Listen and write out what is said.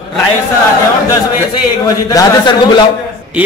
Rajesh sir आते हैं और 10 बजे से 1 बजे तक। राजेश सर को बुलाओ।